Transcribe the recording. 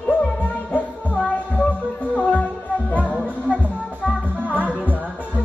อะไรก็สวยผู้ก็สวยประจำมันชอบสร้างมา จริงเหรอ